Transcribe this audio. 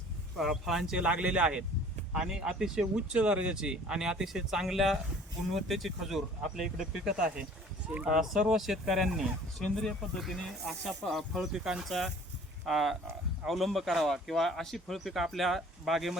फळांचे लागलेले आहेत आणि अतिशय उच्च दर्जाची आणि अतिशय चांगल्या गुणवत्तेची खजूर आपल्या इकडे पिकत आहे. सर्व शेतकऱ्यांनी सेंद्रिय पद्धतीने अशा फळपिकांचा अवलंब करावा किंवा अशी फळपिकं आपल्या बागेमध्ये.